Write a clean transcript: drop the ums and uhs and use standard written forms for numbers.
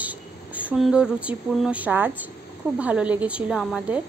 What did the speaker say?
সুন্দর রুচিপূর্ণ সাজ, খুব ভালো লেগেছিল আমাদের।